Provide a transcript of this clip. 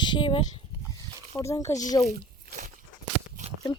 Şey var. Oradan kaçacağım. Değil mi?